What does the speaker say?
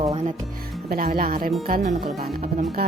പോകാനൊക്കെ. അപ്പോൾ രാവിലെ 6:45 കുർബാന. അപ്പോൾ നമുക്ക്